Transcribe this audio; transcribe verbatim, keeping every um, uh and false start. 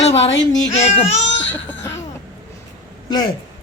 പറയും, നീ കേക്കും, അല്ലേ?